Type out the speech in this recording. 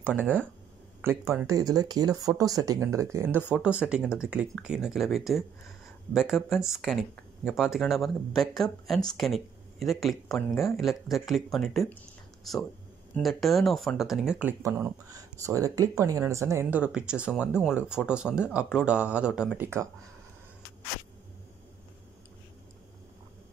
பண்ணுங்கள். கிளிக் பண்ணிவிட்டு இதில் கீழே ஃபோட்டோ செட்டிங்னு இருக்குது. இந்த ஃபோட்டோ செட்டிங்கிறது கிளிக் கீழே போய்ட்டு பேக்கப் அண்ட் ஸ்கேனிக், இங்கே பார்த்தீங்கன்னா பாருங்கள், பேக்கப் அண்ட் ஸ்கேனிக், இதை கிளிக் பண்ணுங்கள். இல்லை இதை கிளிக் பண்ணிவிட்டு ஸோ இந்த டேர்ன் ஆஃப் பண்ணுறதை நீங்கள் கிளிக் பண்ணணும். ஸோ இதை கிளிக் பண்ணிங்கன்னு சொன்னால் எந்த ஒரு பிக்சர்ஸும் வந்து உங்களுக்கு ஃபோட்டோஸ் வந்து அப்லோட் ஆகாது ஆட்டோமேட்டிக்காக.